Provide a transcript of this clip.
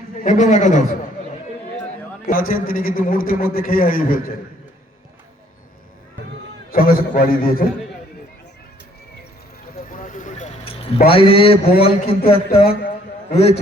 হেমব্রম একাদশ আছেন, তিনি কিন্তু মুহূর্তের মধ্যে খেয়ে হারিয়ে ফেলছেন, সঙ্গে সঙ্গে বাড়িয়ে দিয়েছে। বাইরে বল কিন্তু একটা রয়েছে।